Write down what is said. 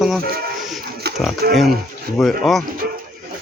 Так, НВА.